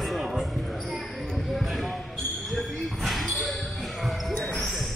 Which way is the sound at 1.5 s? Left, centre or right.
Centre.